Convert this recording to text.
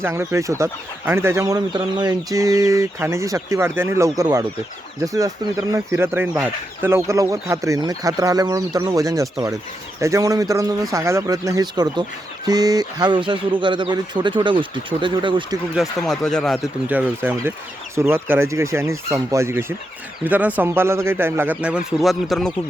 चांगले फ्रेश होतात आणि त्याच्यामुळे मित्रांनो यांची खाण्याची शक्ती वाढते आणि लवकर वाढ होते. जसे जास्त मित्रांनो फिरत राहीन बाहेर तर लवकर लवकर खात राहीन आणि खात राहिल्यामुळे मित्रांनो वजन जास्त वाढेल. त्याच्यामुळे मित्रांनो मी सांगायचा प्रयत्न हेच करतो की हा व्यवसाय सुरू करायचा पहिले छोट्या छोट्या गोष्टी खूप जास्त महत्त्वाच्या राहते तुमच्या व्यवसायामध्ये. सुरुवात करायची कशी आणि संपवायची कशी. मित्रांनो, संपायला तर काही टाईम लागत नाही, पण सुरुवात मित्रांनो खूप.